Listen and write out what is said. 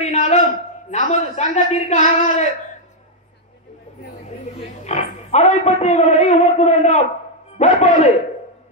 நமது சங்கத்திற்கு ஆகாது. அதை பற்றிய கவலை உமக்கு வேண்டாம். தற்போது.